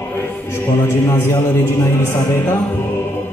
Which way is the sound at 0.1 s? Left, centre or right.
Left.